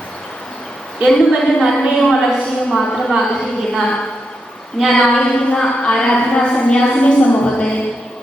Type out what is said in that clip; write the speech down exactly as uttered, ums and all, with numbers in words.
എന്നും എന്റെ നന്മയും വളർച്ചയും മാത്രം ആഗ്രഹിക്കുന്ന ഞാനായിരിക്കുന്ന ആരാധനാ സന്യാസിനി സമൂഹത്തെ.